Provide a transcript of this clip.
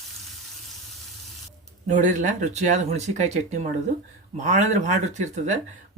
ನೋಡಿರಲ್ಲ, ರುಚಿಯಾದ ಹುಣಸೆಕಾಯಿ ಚಟ್ನಿ ಮಾಡೋದು ಭಾಳ ಅಂದ್ರೆ ಭಾಳ ರುಚಿ ಇರ್ತದೆ.